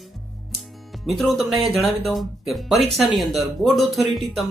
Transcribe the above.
મિત્રો, હું તમને અહીંયા જણાવી દઉં કે પરીક્ષાની અંદર બોર્ડ ઓથોરિટી તમને